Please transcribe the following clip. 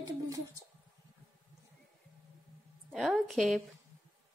Okay.